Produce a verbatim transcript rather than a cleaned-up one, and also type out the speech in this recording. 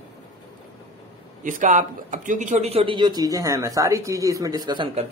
इसका आप अब चूंकि छोटी छोटी जो चीजें हैं, मैं सारी चीजें इसमें डिस्कशन करता।